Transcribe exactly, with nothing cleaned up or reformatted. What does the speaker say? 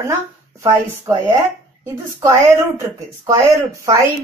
Five square. இது square root இருக்கு. Square root five.